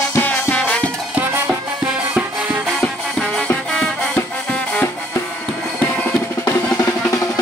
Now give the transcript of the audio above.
(no speech)